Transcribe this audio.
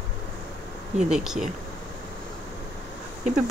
ये देखिए, ये भी।